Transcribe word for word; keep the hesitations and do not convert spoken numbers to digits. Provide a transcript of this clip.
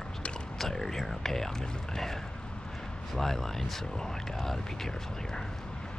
I'm getting a little tired here. Okay, I'm into my fly line, so I gotta be careful here.